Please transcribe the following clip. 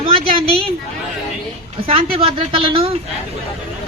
సమాజాన్ని, శాంతి భద్రతలను.